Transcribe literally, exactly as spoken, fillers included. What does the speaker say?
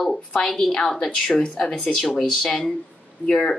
Finding out the truth of a situation, you're